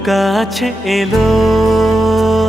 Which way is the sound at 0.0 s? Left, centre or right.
Centre.